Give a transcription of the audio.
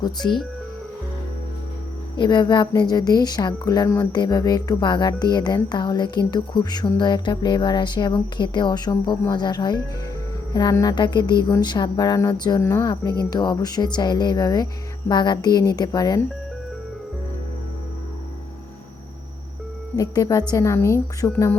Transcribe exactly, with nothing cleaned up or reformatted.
কুচি। এভাবে আপনি যদি শাকগুলোর মধ্যে এভাবে একটু বাগার দিয়ে দেন তাহলে কিন্তু খুব সুন্দর একটা ফ্লেভার আসে এবং খেতে অসম্ভব মজার হয়। রান্নাটাকে দ্বিগুণ স্বাদ বাড়ানোর জন্য আপনি কিন্তু অবশ্যই চাইলে এভাবে বাগার দিয়ে নিতে পারেন। দেখতে পাচ্ছেন আমি শুকনা।